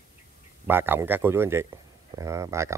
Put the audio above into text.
Ba cộng các cô chú anh chị. Đó, ba cộng.